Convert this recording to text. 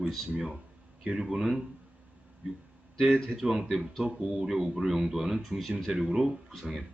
있으며 계루부는 6대 태조왕 때부터 고구려 오부를 영도하는 중심 세력으로 부상했다.